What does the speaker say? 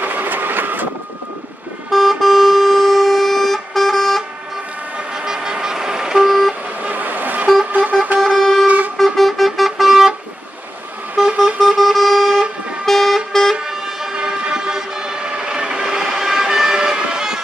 (no speech)